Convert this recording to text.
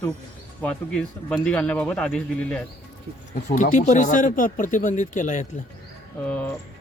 वाहतुकीस बंदी घालण्याबाबत आदेश दिलेले आहेत. किती परिसर प्रतिबंधित केला यातला?